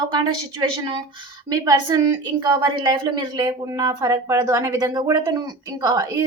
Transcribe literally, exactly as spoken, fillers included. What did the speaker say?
Kind of situation, me person ఇంకా వారి లైఫ్లో మీరు లేకున్నా ఫరక్ పడదు అనే విధంగా కూడా తను ఇంకా ఈ.